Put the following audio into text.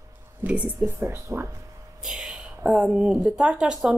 This is the first one. The tartar stone